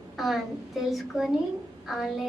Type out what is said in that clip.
తెలుసుకొని ఆన్లైన్.